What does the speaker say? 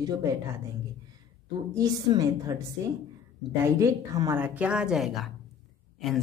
बैठा देंगे। तो इस मेथड से डायरेक्ट हमारा क्या आ जाएगा?